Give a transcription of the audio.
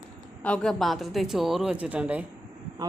അവൾക്ക് പാത്രത്തിൽ ചോറ് വെച്ചിട്ടുണ്ടേ.